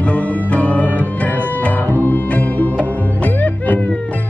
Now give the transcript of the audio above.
Luntur tresnamu.